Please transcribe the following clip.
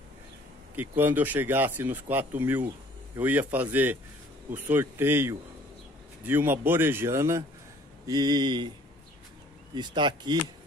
Que quando eu chegasse nos 4 mil, eu ia fazer o sorteio de uma borejana e está aqui.